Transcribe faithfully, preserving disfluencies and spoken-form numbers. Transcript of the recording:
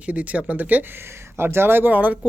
দিচ্ছি আপনাদেরকে। আর যারা এবার অর্ডার।